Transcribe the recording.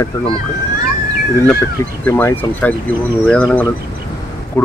നമുക്ക് ഇതിനെപ്പറ്റി കൃത്യമായി സംസാരിക്കുകയോ നിവേദനങ്ങൾ.